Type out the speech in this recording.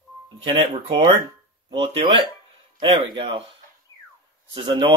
Can it record? Will it do it? There we go. This is annoying.